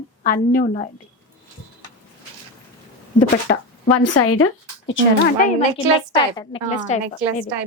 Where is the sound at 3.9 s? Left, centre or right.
Left.